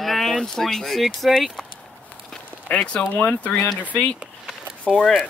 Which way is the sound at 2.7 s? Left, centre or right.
Left.